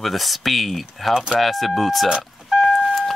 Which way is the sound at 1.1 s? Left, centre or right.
Centre.